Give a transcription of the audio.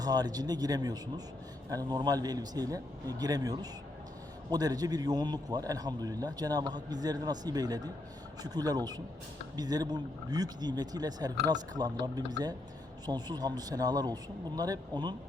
Haricinde giremiyorsunuz. Yani normal bir elbiseyle giremiyoruz. O derece bir yoğunluk var elhamdülillah. Cenab-ı Hak bizleri de nasip eyledi. Şükürler olsun. Bizleri bu büyük nimetiyle serfiraz kılan Rabbimize sonsuz hamdü senalar olsun. Bunlar hep onun